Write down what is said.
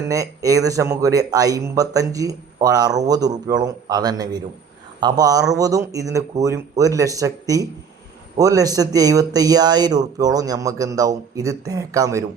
തന്നെ ഏകദേശം നമുക്കൊരു 55 60 ഉറുപ്പ്യോളം അതന്നെ വരും. അപ്പോൾ 60ഉം ഇതിന്റെ കൂലിയും 1,75,000 ഉറുപ്പ്യോളം നമുക്ക് എന്താവും ഇത് തേക്കാൻ വരും.